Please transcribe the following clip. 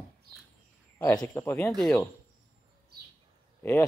Ah, essa aqui tá pra vender, ó.